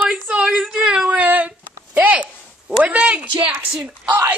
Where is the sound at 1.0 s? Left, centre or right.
Right.